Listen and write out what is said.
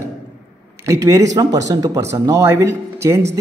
It varies from person to person. Now I will change.